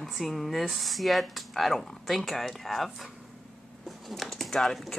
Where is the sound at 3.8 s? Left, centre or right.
Centre.